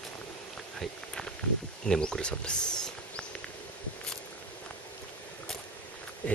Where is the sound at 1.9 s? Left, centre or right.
Centre.